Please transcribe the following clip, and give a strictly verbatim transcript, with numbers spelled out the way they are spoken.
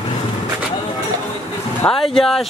Hi, Josh!